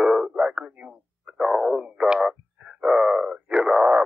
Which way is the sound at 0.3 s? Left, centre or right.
Right.